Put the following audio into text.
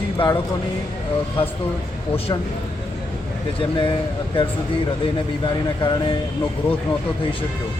બાળકોની ખાસ તો પોષણ, કે જેમને અત્યાર સુધી હૃદયના બીમારીના કારણે એમનો ગ્રોથ નહોતો થઈ શક્યો.